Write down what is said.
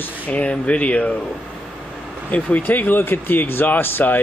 And video. If we take a look at the exhaust side,